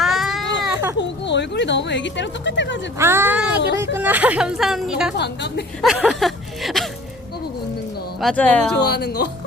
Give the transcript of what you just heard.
보고 얼굴이 너무 애기 때랑 똑같아가지고. 아, 그랬구나. 감사합니다. 너무 반갑네요. 보고 웃는 거. 맞아요. 너무 좋아하는 거.